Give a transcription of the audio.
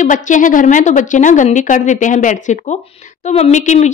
बच्चे हैं घर में तो बच्चे ना गंदी कर देते हैं बेडशीट को, तो मम्मी की।